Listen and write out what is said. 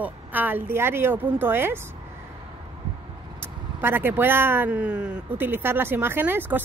Al diario.es para que puedan utilizar las imágenes, cosa.